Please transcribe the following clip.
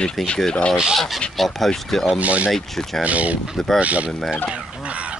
Anything good, I'll post it on my nature channel, The Bird Loving Man.